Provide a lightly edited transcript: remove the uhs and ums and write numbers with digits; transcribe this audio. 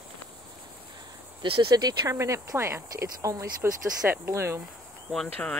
This is a determinate plant. It's only supposed to set bloom one time.